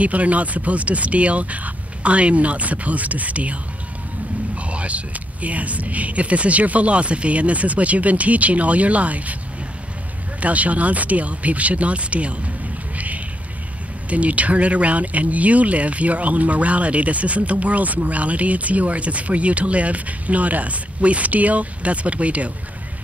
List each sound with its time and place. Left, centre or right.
0.0 s speech: right
4.6 s speech: right
10.4 s speech: right
12.9 s a sound: right
14.0 s speech: right